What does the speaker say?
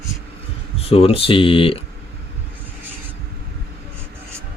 04